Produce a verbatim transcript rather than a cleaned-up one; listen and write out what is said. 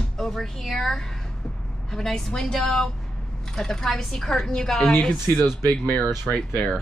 Over here, have a nice window. Got the privacy curtain, you guys. And you can see those big mirrors right there.